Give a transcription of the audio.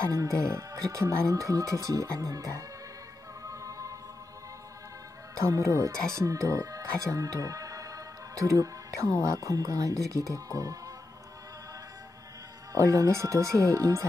사는데 그렇게 많은 돈이 들지 않는다. 덤으로 자신도 가정도 두루 평화와 건강을 누리게 됐고 언론에서도 새해 인사.